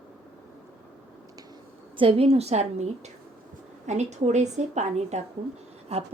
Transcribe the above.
चवीनुसार मीठ आणि थोडेसे पाणी टाकून आपण.